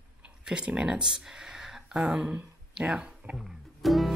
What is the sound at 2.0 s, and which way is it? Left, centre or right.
Speech, right.